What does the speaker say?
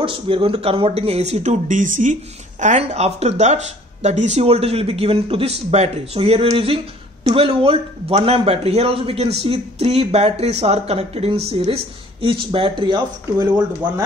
We are going to converting AC to DC, and after that the DC voltage will be given to this battery. So here we are using 12 volt 1 amp battery. Here also we can see three batteries are connected in series, each battery of 12 volt 1